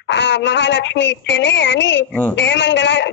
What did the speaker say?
మహాలక్ష్మి ఇచ్చేనే అని జయమంగళ.